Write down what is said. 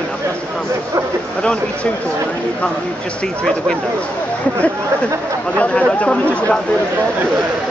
Enough, that's the trouble. I don't want to be too tall and then you can't you just see through the windows. On the other hand, I don't want to just cut.